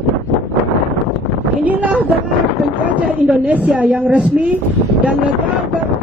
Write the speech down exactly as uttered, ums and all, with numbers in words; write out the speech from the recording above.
Inilah gelar penjajah Indonesia yang resmi dan legal.